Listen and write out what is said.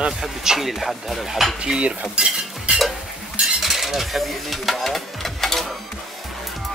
أنا بحب تشيلي الحد، هذا الحد كثير بحبه. أنا بحب يقلي معه.